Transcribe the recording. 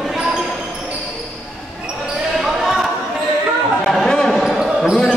Tumira.